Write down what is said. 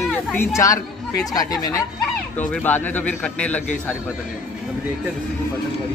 3-4 page काटे मैंने, तो फिर बाद में तो फिर कटने लग गई सारी पतंगें। अभी देखते हैं दूसरी कोई पतंग।